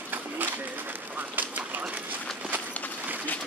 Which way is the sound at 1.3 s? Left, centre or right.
Right.